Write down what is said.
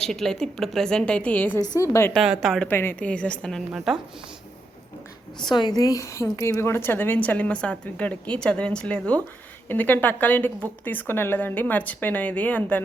షీట్లు అయితే ఇప్పుడు ప్రజెంట్ అయితే వేసేసి బయట తాడు పైన అయితే వేసేస్తాను అనమాట. సో ఇది ఇంక ఇవి కూడా చదివించాలి మా సాత్విక్ గడికి, చదివించలేదు ఎందుకంటే అక్కలింటికి బుక్ తీసుకుని వెళ్ళదండి, మర్చిపోయినా ఇది అంత.